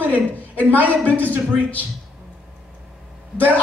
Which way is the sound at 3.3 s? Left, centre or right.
Left.